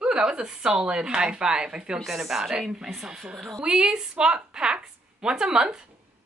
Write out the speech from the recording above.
Ooh, that was a solid high five. I feel good about it. Strained myself a little. We swap packs once a month.